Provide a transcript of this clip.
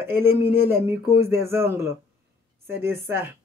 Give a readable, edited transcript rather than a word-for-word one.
Éliminer les mycoses des ongles. C'est de ça.